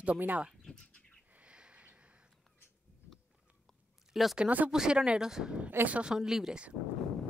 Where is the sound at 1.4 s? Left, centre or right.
Right.